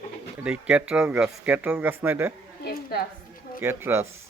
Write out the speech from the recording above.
এটা ক্যাটরাস গাছ, ক্যাটরাস গাছ না এটা? ক্যাকটাস। ক্যাটরাস।